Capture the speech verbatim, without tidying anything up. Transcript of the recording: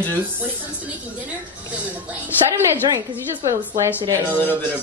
Juice. When it comes to making dinner, fill in the blank. Show them that drink, because you just put a splash of that. And a little bit of.